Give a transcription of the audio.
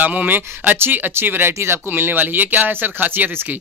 दामों में अच्छी अच्छी वैरायटीज आपको मिलने वाली है। ये क्या है सर खासियत इसकी?